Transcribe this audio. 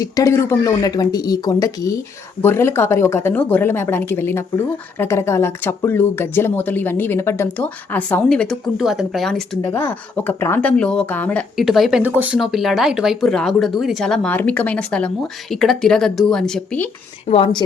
చిట్టడవి రూపంలో ఉన్నటువంటి ఈ కొండకి గొర్రెల కాపరి ఒక అతను గొర్రెలు మేపడానికి వెళ్ళినప్పుడు రకరకాల చప్పుళ్ళు, గజ్జెల మోతలు ఇవన్నీ వినపడడంతో ఆ సౌండ్ని వెతుక్కుంటూ అతను ప్రయాణిస్తుండగా ఒక ప్రాంతంలో ఒక ఆమెడ, ఇటువైపు ఎందుకు వస్తున్నావు పిల్లాడా, ఇటువైపు రాకూడదు, ఇది చాలా మార్మికమైన స్థలము, ఇక్కడ తిరగద్దు అని చెప్పి వార్న్.